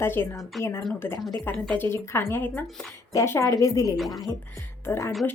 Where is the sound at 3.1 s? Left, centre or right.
Left.